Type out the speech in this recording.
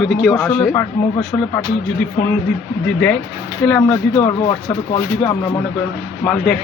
যদি কেউ আসে? মফস্বলে পার্টি যদি ফোন দেয় তাহলে আমরা দিতে পারবো, হোয়াটসঅ্যাপে কল দিবে, আমরা মনে করেন মাল।